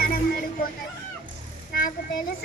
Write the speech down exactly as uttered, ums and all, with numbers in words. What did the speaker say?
నాకు తెలుసు.